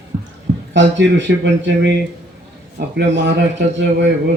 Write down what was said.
कालची ऋषीपंचमी आपल्या महाराष्ट्राचं वैभव.